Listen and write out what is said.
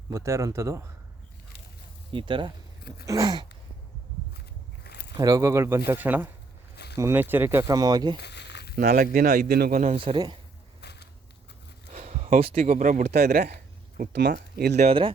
ಬರ್ತಾ ಇರೋಂಥದ್ದು. ಈ ಥರ ರೋಗಗಳು ಬಂದ ತಕ್ಷಣ ಮುನ್ನೆಚ್ಚರಿಕಾ ಕ್ರಮವಾಗಿ 4 ದಿನ 5 ದಿನಕ್ಕೊಂದೊಂದು ಸರಿ ಔಷಧಿ ಗೊಬ್ಬರ ಬಿಡ್ತಾಯಿದ್ರೆ ಉತ್ತಮ. ಇಲ್ಲದೆ ಹೋದರೆ.